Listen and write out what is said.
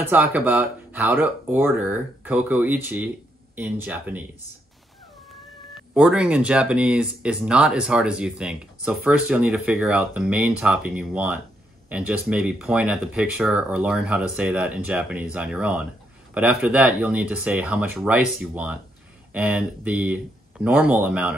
Talk about how to order CoCo Ichi in Japanese. Ordering in Japanese is not as hard as you think. So first you'll need to figure out the main topping you want and just maybe point at the picture or learn how to say that in Japanese on your own. But after that, you'll need to say how much rice you want and the normal amount.